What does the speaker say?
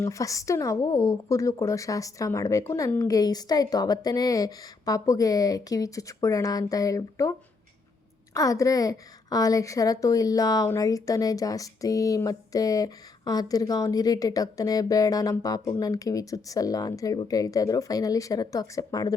First ನಾವು ಕೂದಲು ಕೊಡೋ ಶಾಸ್ತ್ರ ಮಾಡಬೇಕು. ನನಗೆ ಇಷ್ಟ ಇತ್ತು ಅವತ್ತೇ ಪಾಪುಗೆ ಕಿವಿ ಚುಚ್ಬಿಡೋಣ ಅಂತ ಹೇಳ್ಬಿಟ್ಟು. ಆದರೆ ಲೈಕ್ ಶರತ್ತು ಇಲ್ಲ, ಅವ್ನು ಅಳ್ತಾನೆ ಜಾಸ್ತಿ, ಮತ್ತು ತಿರ್ಗಾ ಅವ್ನು ಇರಿಟೇಟ್ ಆಗ್ತಾನೆ, ಬೇಡ ನಮ್ಮ ಪಾಪುಗೆ ನಾನು ಕಿವಿ ಚುಚ್ಸಲ್ಲ ಅಂತ ಹೇಳ್ಬಿಟ್ಟು ಹೇಳ್ತಾಯಿದ್ರು. ಫೈನಲಿ ಶರತ್ತು ಅಕ್ಸೆಪ್ಟ್ ಮಾಡಿದ್ರು.